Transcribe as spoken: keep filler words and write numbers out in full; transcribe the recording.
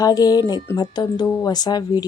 ಹಾಗೆಯೇ ಮತ್ತೊಂದು ಹೊಸ ವಿಡಿಯೋ.